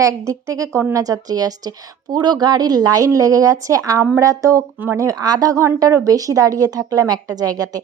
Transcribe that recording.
একদিক থেকে কন্যাযাত্রী আসছে, পুরো গাড়ির লাইন লেগে গেছে। আমরা তো মানে আধা ঘন্টারও বেশি দাঁড়িয়ে থাকলাম একটা জায়গাতে।